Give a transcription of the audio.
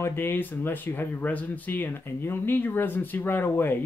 Nowadays, unless you have your residency, and you don't need your residency right away.